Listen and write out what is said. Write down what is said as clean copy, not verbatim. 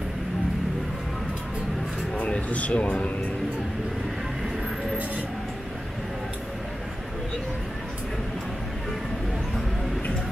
然后每次吃完。